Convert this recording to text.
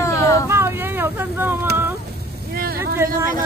火爆烟有看到吗？因为就觉得他们。